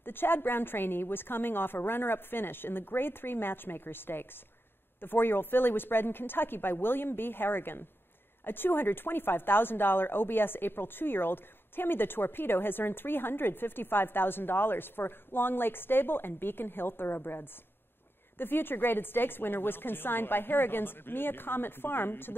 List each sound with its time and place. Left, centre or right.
0.0 s speech: left